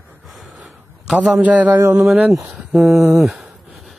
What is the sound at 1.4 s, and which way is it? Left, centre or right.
Speech, centre.